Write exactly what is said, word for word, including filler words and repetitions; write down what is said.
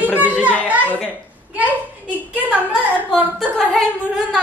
പ്രതീക്ഷിക്കുക. Okay. Guys, ഇക്ക നമ്മള് പുറത്ത് കൊറേ മുഴുവൻ.